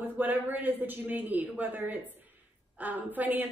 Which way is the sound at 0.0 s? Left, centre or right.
Right.